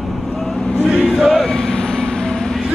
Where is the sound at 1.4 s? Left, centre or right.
Centre.